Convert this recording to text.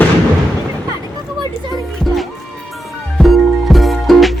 ഇവിടെ പടക്കൊക്കെ പൊട്ടിച്ചു തുടങ്ങിട്ടോ.